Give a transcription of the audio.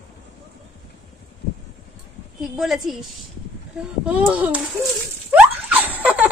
ঠিক বলেছিস।